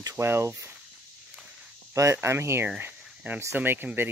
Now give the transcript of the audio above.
12. But I'm here, and I'm still making videos.